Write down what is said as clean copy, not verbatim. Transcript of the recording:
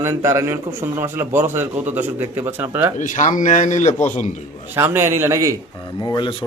নেন তারা নেবেন। খুব সুন্দর মাশাআল্লাহ বড় সাইজের কবুতর দর্শক দেখতে পাচ্ছেন আপনারা। এই সামনে নিলে পছন্দ হইব। সামনে নিলে নাকি? হ্যাঁ, মোবাইলে।